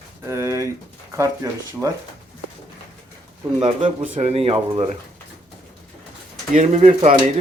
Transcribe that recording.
Kart yarışçılar. Bunlar da bu senenin yavruları. 21 taneydi.